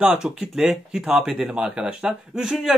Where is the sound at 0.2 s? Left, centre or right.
Right.